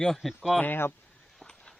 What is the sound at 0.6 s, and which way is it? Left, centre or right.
Speech, left.